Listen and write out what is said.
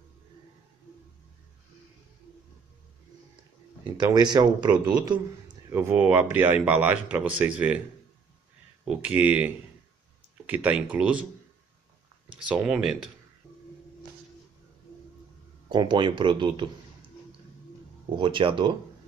Então esse é o produto. Eu vou abrir a embalagem para vocês verem o que está incluso. Só um momento. Compõe o produto o roteador.